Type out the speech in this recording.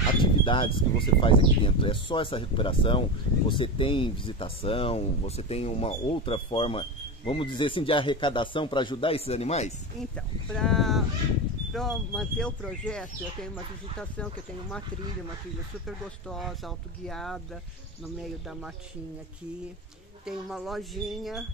Atividades que você faz aqui dentro, é só essa recuperação? Você tem visitação? Você tem uma outra forma, vamos dizer assim, de arrecadação para ajudar esses animais? Então, para manter o projeto, eu tenho uma visitação, que eu tenho uma trilha super gostosa, autoguiada, no meio da matinha aqui. Tem uma lojinha.